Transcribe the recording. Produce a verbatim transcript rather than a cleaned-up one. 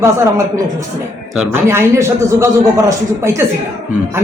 বাঁচার আমার কোনো হুঁশ নেই। তারপর? আমি আইনের সাথে যোগাযোগ করার সুযোগ পাইতেছি না। হুম। আমি।